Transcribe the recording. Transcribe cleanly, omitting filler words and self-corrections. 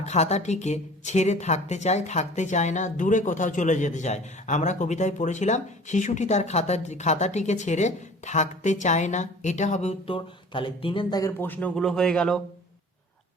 খাতাটিকে ছেড়ে থাকতে চায়, থাকতে চায় না, দূরে কোথাও চলে যেতে চায়। আমরা কবিতায় পড়েছিলাম শিশুটি তার খাতাটিকে ছেড়ে থাকতে চায় না, এটা হবে উত্তর। তাহলে তিনের দাগের প্রশ্নগুলো হয়ে গেল।